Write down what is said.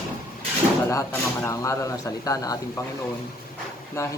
Sa lahat ng mga nangangaral ng salita ng ating Panginoon na.